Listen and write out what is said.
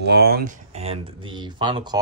Long, and the final cost.